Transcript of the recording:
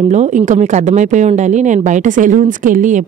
ఇంకా మీకు అర్థమైపోయి ఉండాలి, నేను బయట సెలూన్స్కి వెళ్ళి.